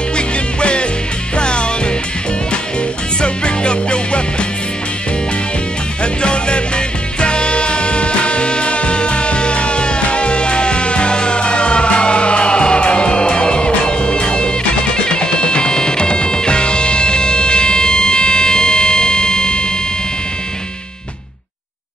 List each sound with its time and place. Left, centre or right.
0.1 s music: left
3.2 s music: left
6.2 s music: left